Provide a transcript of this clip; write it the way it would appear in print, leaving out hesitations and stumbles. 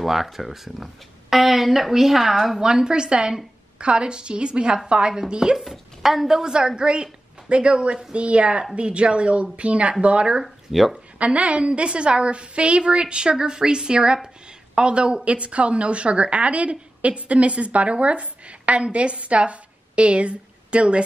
Lactose in them. And we have 1% cottage cheese. We have 5 of these. And those are great. They go with the jolly old peanut butter. Yep. And then this is our favorite sugar-free syrup. Although it's called No Sugar Added, it's the Mrs. Butterworth's. And this stuff is delicious.